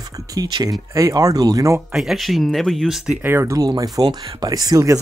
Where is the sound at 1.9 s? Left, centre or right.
Centre.